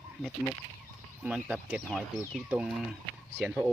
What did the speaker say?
เม็ดมุก เหมือนกับเกล็ดหอยอยู่ที่ตรงเศียรพระองค์